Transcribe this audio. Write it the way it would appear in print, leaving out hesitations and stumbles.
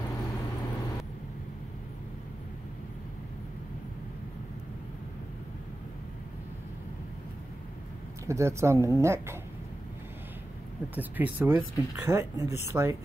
So that's on the neck. But this piece of wood's been cut and just